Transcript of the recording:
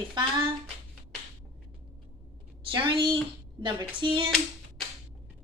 5. Journey number 10.